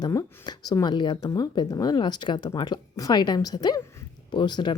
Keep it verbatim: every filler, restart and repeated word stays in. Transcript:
So మళ్ళీ అత్తమ్మ, పెద్దమ్మ, లాస్ట్కి అత్తమ్మ, అట్లా ఫైవ్ టైమ్స్ అయితే పోసిండ్రు.